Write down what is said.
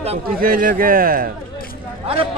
কিসে লেগে?